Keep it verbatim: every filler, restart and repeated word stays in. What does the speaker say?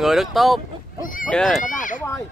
Người rất tốt. Ok.